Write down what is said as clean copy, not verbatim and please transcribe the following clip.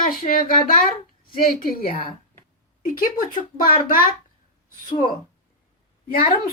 Kaşığı kadar zeytinyağı. 2,5 bardak su. Yarım